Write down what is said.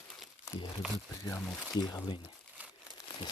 І гриби прямо в тій глині.